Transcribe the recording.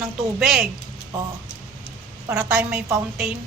Ng tubig. Oh. Para tayo may fountain.